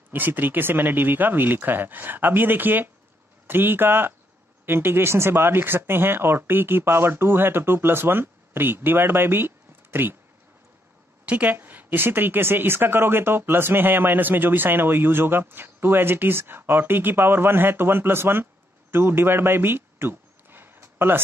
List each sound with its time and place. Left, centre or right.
0.1 s speech: right
11.2 s a woman's voice: centre